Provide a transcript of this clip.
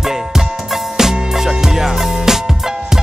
Yeah. Check me out.